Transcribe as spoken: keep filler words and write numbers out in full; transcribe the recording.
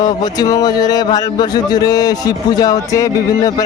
পশ্চিমবঙ্গ জুড়ে, ভারতবর্ষ জুড়ে শিব পূজা হচ্ছে বিভিন্ন।